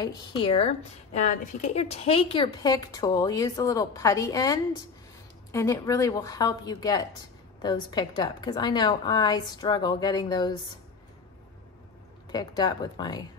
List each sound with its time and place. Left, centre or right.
0.0 s speech: centre
12.3 s speech: centre